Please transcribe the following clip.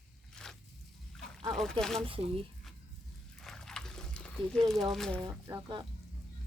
เอาออกจากน้ำสี สีที่เราย้อมแล้ว แล้วก็